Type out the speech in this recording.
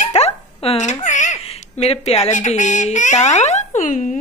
मेरा प्यारा बेटा।